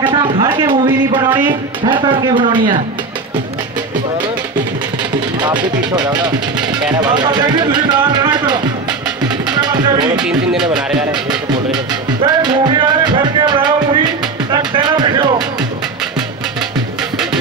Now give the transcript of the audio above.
کھڑ کے مووی نہیں بناؤنی، فیر تر کے بناؤنی آ۔ आप भी पीछे हो जाओ ना, कह रहा भाई। तीन तीन जने बना रहे यार, ये तो बोल रहे हैं। मूवी वाले फिर के बनाओ मूवी, तक देना बैठो।